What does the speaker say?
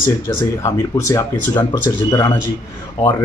से, जैसे हमीरपुर से आपके सुजानपुर से राजेंद्र राणा जी और।